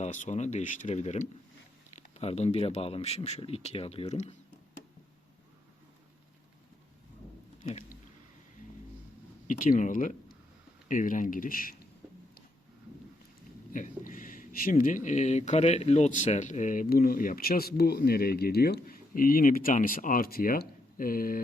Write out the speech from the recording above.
Daha sonra değiştirebilirim. Pardon, 1'e bağlamışım. Şöyle 2'ye alıyorum. Evet. 2 numaralı evren giriş. Evet. Şimdi kare load cell, bunu yapacağız. Bu nereye geliyor? Yine bir tanesi artıya.